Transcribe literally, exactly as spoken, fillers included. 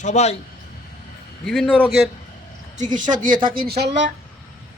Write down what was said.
সবাই বিভিন্ন রোগের চিকিৎসা দিয়ে থাকি ইনশাল্লাহ।